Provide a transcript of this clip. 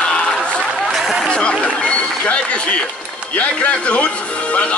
Kijk eens hier. Jij krijgt de hoed, maar het